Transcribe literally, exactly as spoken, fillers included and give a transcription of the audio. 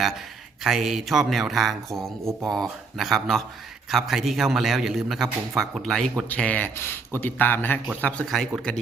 ใครชอบแนวทางของโอปอนะครับเนาะครับใครที่เข้ามาแล้วอย่าลืมนะครับผมฝากกดไลค์กดแชร์ กดติดตามนะฮะกด Subscribe กดกระดิ่ง